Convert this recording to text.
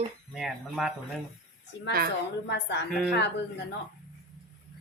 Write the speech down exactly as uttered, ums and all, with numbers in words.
แม่นมันมาตัวหนึ่ง สิมาสองหรือมาสามก็ค่าเบิ่งกันเนาะ